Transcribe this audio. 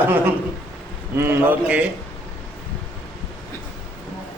Okay.